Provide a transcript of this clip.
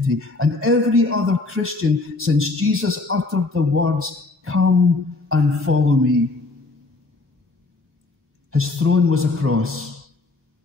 And every other Christian since Jesus uttered the words, "Come and follow me." His throne was a cross.